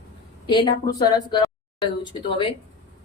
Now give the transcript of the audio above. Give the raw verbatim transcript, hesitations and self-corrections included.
તેલ આપણું સરસ ગરમ ગયું છે, તો હવે.